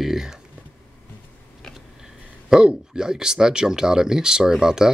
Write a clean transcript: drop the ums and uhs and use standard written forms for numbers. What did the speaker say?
Oh, yikes, that jumped out at me. Sorry about that.